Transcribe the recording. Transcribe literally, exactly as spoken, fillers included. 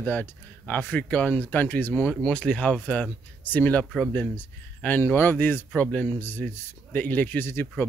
That African countries mo- mostly have um, similar problems, and one of these problems is the electricity problem.